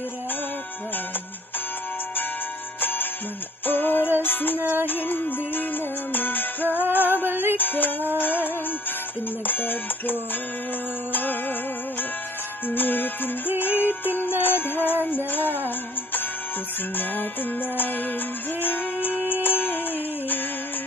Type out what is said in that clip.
Pinahirapan. Mga oras na hindi na mababalikan, pinagtagpo, ngunit hindi tinadhana. Puso natin ay hindi.